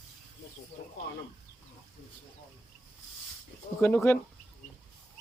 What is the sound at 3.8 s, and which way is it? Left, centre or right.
Speech, centre.